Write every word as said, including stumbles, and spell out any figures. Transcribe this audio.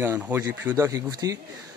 Ҳоҷи пиёда ки гуфтӣ.